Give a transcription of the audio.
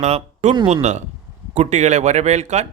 June 3 കുട്ടികളെ വരവേൽക്കാൻ.